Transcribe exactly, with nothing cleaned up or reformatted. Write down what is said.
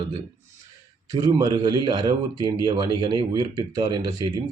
திருமருகலில் அரவு தீண்டிய வணிகனை உயிர்ப்பித்தார் என்ற செய்தியும்.